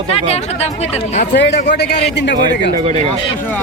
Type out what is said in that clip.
আচ্ছা, এটা কয় টাকা আর এই তিনটা কয় টাকা? কয় টাকা?